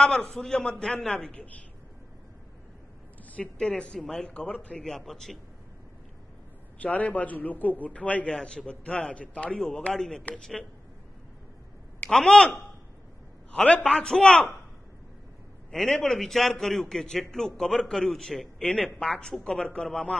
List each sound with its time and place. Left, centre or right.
0.0 s a man's voice: centre
3.3 s a man's voice: centre
6.8 s a man's voice: left
8.3 s a man's voice: centre
12.1 s a man's voice: centre
15.7 s a man's voice: centre